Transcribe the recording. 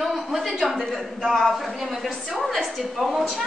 Ну, мы дойдем до проблемы версионности. По умолчанию.